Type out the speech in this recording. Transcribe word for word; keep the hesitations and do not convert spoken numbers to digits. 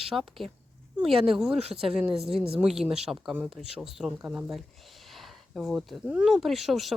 Шапки. Ну, я не говорю, що це він, він з моїми шапками прийшов, Стронг Анабель. Вот. Ну, прийшов.